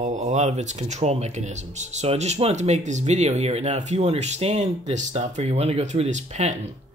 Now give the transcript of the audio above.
A lot of its control mechanisms. So I just wanted to make this video here. Now, if you understand this stuff or you want to go through this patent,